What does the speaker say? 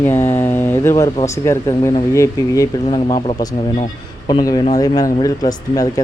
எதிர்பார்ப்பு வசதியாக இருக்கிறவங்க நம்ம விஐபிலேருந்து நாங்கள் மாப்பிள்ளை பசங்க வேணும், பொண்ணுங்க வேணும். அதே மாதிரி நாங்கள் மிடில் கிளாஸ் அதுக்கேற்ற.